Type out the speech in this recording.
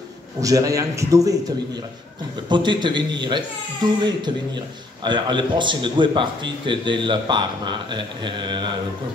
Userei anche dovete venire, comunque potete venire, dovete venire alle prossime due partite del Parma.